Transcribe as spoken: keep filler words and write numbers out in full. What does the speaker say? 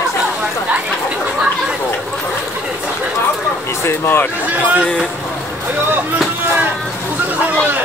そう、店回り、店。